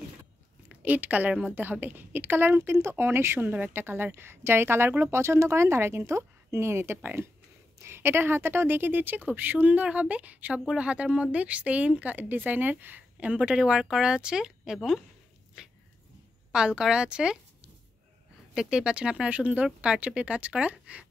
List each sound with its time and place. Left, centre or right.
0.8 s a woman's voice: right
13.2 s speech: right
15.6 s dog: centre
16.5 s speech: centre
18.5 s speech: centre